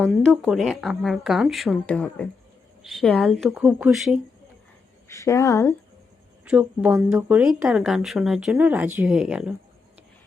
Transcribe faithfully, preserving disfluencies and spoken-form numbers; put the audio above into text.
বন্ধ করে আমার গান শুনতে হবে। শেয়াল তো খুব খুশি। শেয়াল চোখ বন্ধ করেই তার গান শোনার জন্য রাজি হয়ে গেল।